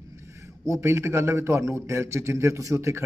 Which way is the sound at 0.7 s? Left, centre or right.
Right.